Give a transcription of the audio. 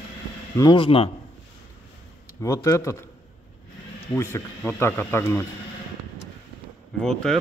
Нужно вот этот усик вот так отогнуть. Вот.